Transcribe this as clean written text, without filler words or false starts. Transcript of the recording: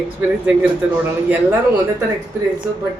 Experience ಹೆಂಗಿರುತ್ತೆ ನೋಡೋಣ. ಎಲ್ಲನೂ ಒಂದೇ ಥರ ಎಕ್ಸ್ಪೀರಿಯೆನ್ಸು, ಬಟ್.